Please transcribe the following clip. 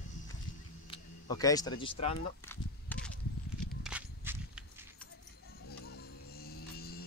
Ok, sta registrando.